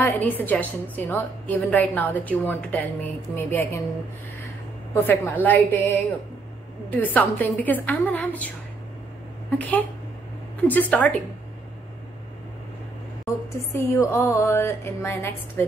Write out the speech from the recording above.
Any suggestions, you know, even right now that you want to tell me, maybe I can perfect my lighting, do something, because I'm an amateur, okay? I'm just starting. Hope to see you all in my next video.